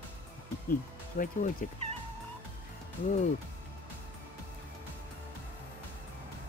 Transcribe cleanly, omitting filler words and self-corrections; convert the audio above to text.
Сваточек. О.